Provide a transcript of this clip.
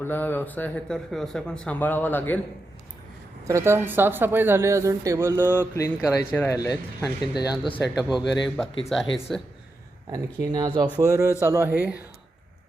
आपला व्यवसाय आहे तर व्यवसाय पण सांभाळावा लागेल. तर आता साफसफाई झाली, अजून टेबल क्लीन करायचे राहिले आहेत आणखीन, त्याच्यानंतर सेटअप वगैरे बाकीचं आहेच. आणखीन आज ऑफर चालू आहे.